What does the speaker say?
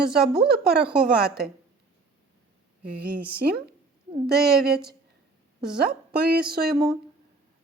Забули порахувати? 8, 9. Записуємо.